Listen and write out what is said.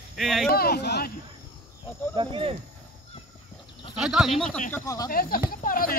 Ei, aí. Sai daí, moça, fica colado. Essa fica parada.